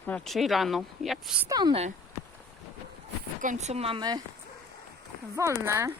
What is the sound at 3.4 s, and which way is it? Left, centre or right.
Speech, right.